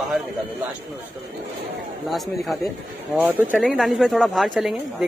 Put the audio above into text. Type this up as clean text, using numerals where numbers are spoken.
बाहर निकालो, लास्ट में उसका लास्ट में दिखाते हैं। तो चलेंगे दानिश भाई, थोड़ा बाहर चलेंगे।